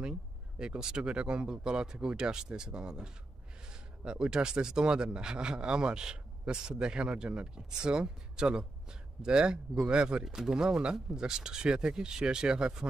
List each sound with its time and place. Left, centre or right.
0.6 s speech: centre